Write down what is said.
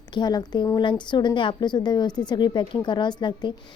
घ्यावं लागते. मुलांचे सोडून द्या, आपलंसुद्धा व्यवस्थित सगळी पॅकिंग करावंच लागते.